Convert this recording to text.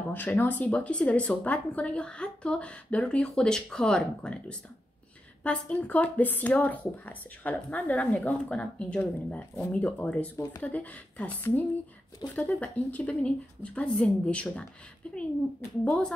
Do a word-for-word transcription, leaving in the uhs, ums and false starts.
روانشناسی، با کسی داره صحبت می‌کنه یا حتی داره روی خودش کار می‌کنه دوستان. پس این کارت بسیار خوب هستش. حالا من دارم نگاه می‌کنم اینجا، ببینیم بر امید و آرزو افتاده، تصمیمی افتاده و اینکه ببینید و زنده شدن. ببینید بازم.